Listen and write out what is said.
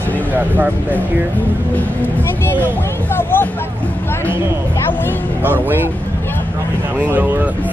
We got carbon back here. And then the wing go up like that wing. Oh, the wing? Yep. Wing go up.